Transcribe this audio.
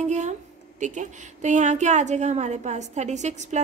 हम, ठीक है। तो यहाँ क्या आ जाएगा हमारे पास, 36 +